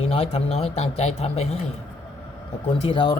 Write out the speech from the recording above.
น้อยทำน้อยตั้งใจทำไปให้ กับคนที่เรา